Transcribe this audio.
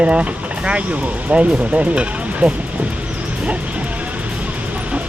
นะ ได้อยู่ ได้อยู่ได้อยู่ได้